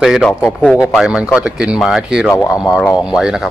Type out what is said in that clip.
ตีดอกตัวผู้เข้าไปมันก็จะกินไม้ที่เราเอามารองไว้นะครับ